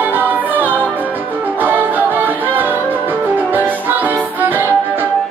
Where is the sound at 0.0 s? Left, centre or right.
Right.